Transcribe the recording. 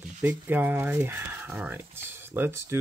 The big guy. All right, let's do